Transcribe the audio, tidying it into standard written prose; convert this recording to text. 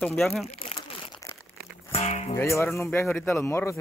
Un viaje. Ya llevaron un viaje ahorita los morros.